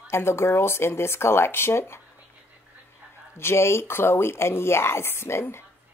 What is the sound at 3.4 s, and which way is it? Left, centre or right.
A woman's voice, left.